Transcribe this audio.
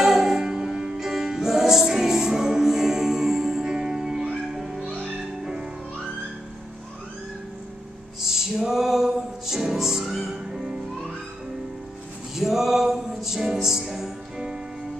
Must be for me. 'Cause you're a jealous God. You're a jealous God.